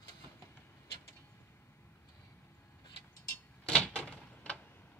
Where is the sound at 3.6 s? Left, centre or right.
Centre.